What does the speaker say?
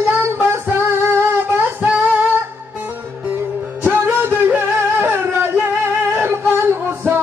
Yan basa basa çürüdü yüreğim kan.